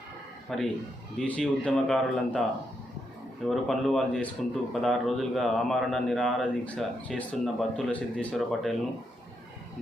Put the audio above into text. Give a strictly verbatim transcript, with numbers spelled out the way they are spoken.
మరి బీసీ ఉద్యమకారులంతా ఎవరు పనులు వాళ్ళు చేసుకుంటూ పదహారు రోజులుగా ఆమరణ నిరాహార దీక్ష చేస్తున్న బత్తుల సిద్ధేశ్వర పటేల్ను.